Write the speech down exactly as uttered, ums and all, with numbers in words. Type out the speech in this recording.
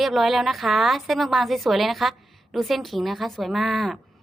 รียบร้อยแล้วนะคะ เส้นบางๆสวยๆเลยนะคะ ดูเส้นขิงนะคะ สวยมาก